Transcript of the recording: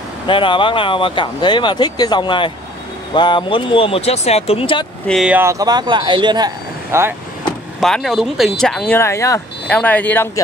Nên là bác nào mà cảm thấy mà thích cái dòng này và muốn mua một chiếc xe cứng chất thì các bác lại liên hệ. Đấy, bán theo đúng tình trạng như này nhá. Em này thì đăng kiểm.